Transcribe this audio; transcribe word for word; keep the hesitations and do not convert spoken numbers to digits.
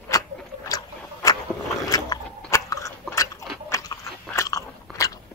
(no speech)